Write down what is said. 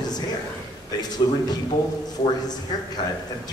His hair. They flew in people for his haircut and